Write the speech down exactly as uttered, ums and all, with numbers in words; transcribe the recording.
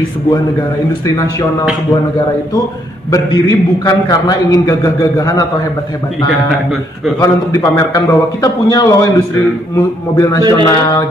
Sebuah negara, industri nasional sebuah negara itu berdiri bukan karena ingin gagah-gagahan atau hebat-hebatan, Iya, betul. Bukan untuk dipamerkan bahwa kita punya loh industri mobil nasional.